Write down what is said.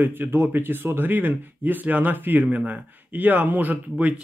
До 500 гривен, если она фирменная. И я, может быть,